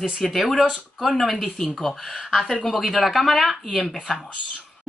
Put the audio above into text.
De 7,95 euros. Acerco un poquito la cámara y empezamos.